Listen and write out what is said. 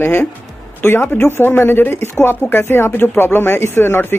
हैं। तो यहाँ पे जो फोन मैनेजर है इसको आपको कैसे यहाँ पे जो प्रॉब्लम है इस नोटिफिकेशन।